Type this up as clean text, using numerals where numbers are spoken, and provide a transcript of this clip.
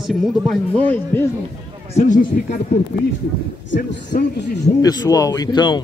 Esse mundo, mas nós mesmo, sendo justificados por Cristo, sendo santos e justos. Pessoal, então,